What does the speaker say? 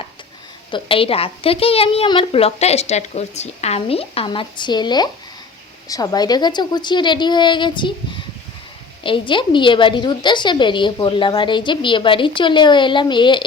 তো এই রাত থেকেই আমি আমার ব্লগটা স্টার্ট করছি। আমি, আমার ছেলে সবাই দেখেছো গুছিয়ে রেডি হয়ে গেছি। এই যে বিয়েবাড়ির উদ্দেশ্যে বেরিয়ে পড়লাম। আর এই যে বিয়েবাড়ি চলেও এলাম।